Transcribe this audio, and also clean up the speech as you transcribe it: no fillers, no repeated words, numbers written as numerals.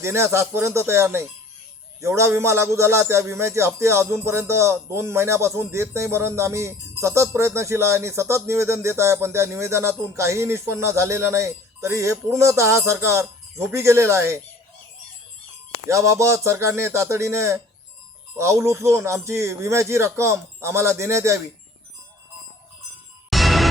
देण्यास आजपर्यंत तयार नाही. जेवढा विमा लागू झाला त्या विम्याचे हप्ते अजूनपर्यंत 2 महिन्यापासून देत नाही. म्हणून आम्ही सतत प्रयत्नशील आहे आणि सतत निवेदन देत आहे, पण त्या निवेदनातून काहीही निष्पन्न झालेलं नाही. तरी हे पूर्णतः सरकार झोपी गेलेलं आहे. याबाबत सरकारने तातडीने पाऊल उचलून आमची विम्याची रक्कम आम्हाला देण्यात यावी.